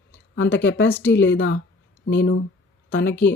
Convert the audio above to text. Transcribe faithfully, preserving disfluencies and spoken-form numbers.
అంత కెపాసిటీ లేదా నేను తనకి?